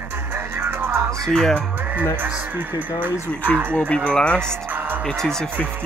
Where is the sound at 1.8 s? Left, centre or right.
Right.